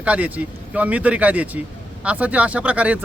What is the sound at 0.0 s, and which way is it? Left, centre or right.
A man's voice, centre.